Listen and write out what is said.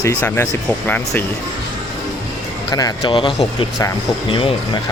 สีสันเนี่ย16 ล้านสี ขนาดจอก็ 6.36 นิ้วนะครั